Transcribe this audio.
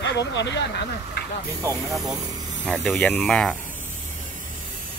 ผมขออนุญาตถามหน่อยมีส่งนะครับผม ดูยันมา